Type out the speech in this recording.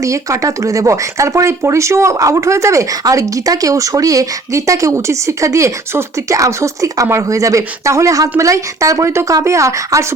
দিয়ে কাটা তুলে দেবো। তারপরে এই পরিষেও আউট হয়ে যাবে, আর গীতাকেও সরিয়ে গীতাকে উচিত শিক্ষা দিয়ে স্বস্তিক আমার হয়ে যাবে। তাহলে হাত মেলাই, তারপরে তো কাবেয়া আর।